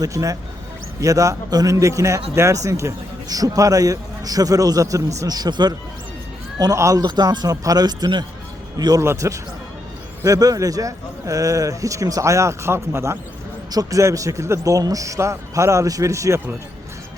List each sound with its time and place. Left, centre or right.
0.0 s a man's voice: right
6.7 s a man's voice: right
7.0 s speech: right
9.0 s a man's voice: right
10.2 s a man's voice: right
13.7 s a man's voice: right
14.0 s a man's voice: right